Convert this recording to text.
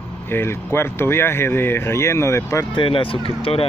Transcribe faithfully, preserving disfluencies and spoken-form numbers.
El cuarto viaje de relleno de parte de la suscriptora.